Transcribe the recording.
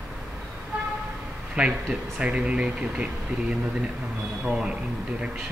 Flight സൈഡുകളിലേക്കൊക്കെ തിരിയുന്നതിന് നമ്മൾ role in direction.